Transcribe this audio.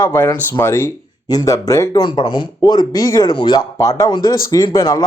Violence மாதிரி இந்த break down படமும் ஒரு B grade movie தான். படம் வந்து ஸ்க்ரீன் பிளே நல்லா.